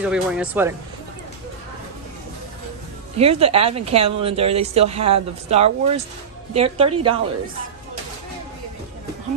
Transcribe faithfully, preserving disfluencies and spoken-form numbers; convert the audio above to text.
You'll be wearing a sweater. Here's the advent calendar. They still have the Star Wars. They're thirty dollars. How